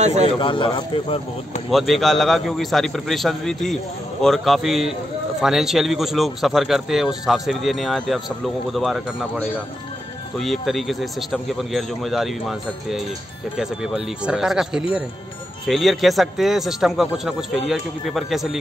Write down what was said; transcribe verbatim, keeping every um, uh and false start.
बहुत दुख हुआ, पेपर बहुत बहुत बेकार लगा, क्योंकि सारी प्रिपरेशन भी थी और काफ़ी फाइनेंशियल भी कुछ लोग सफ़र करते हैं, उस हिसाब से भी देने आए थे। अब सब लोगों को दोबारा करना पड़ेगा, तो ये एक तरीके से सिस्टम की अपन गैर जिम्मेदारी भी मान सकते हैं ये कि कैसे पेपर लीक हो गया। सिस्टम सरकार का फेलियर है। फेलियर कह सकते हैं, सिस्टम का कुछ ना कुछ फेलियर, क्योंकि पेपर कैसे लीक।